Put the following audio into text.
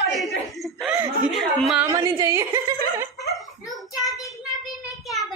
मामा नहीं चाहिए। रुक जा, देखना भी मैं क्या।